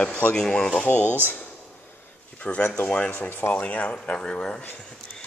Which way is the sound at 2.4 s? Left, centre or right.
Left.